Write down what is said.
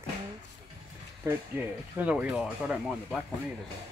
But yeah, it depends on what you like. I don't mind the black one either.